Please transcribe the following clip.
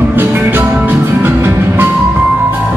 (no speech)